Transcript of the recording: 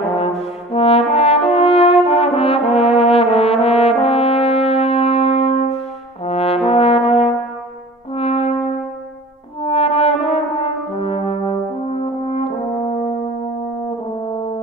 (no speech)